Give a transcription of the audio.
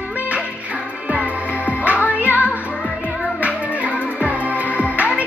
Me 我要。